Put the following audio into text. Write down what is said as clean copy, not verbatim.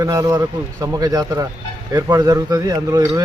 24 వరకు సమ్మక్క జాతర ఏర్పాటు జరుగుతుంది. అందులో 20